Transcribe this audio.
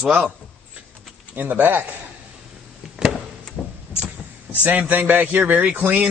Well. In the back. Same thing back here, very clean.